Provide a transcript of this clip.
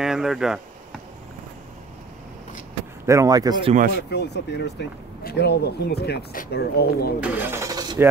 And they're done. They don't like us too much. You want to film something interesting? Get all the homeless camps that are all along the. Yeah.